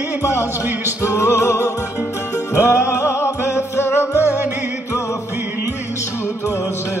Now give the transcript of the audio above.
Μας σβηστό, θα με θερμαίνει το φιλί σου το ζεστό.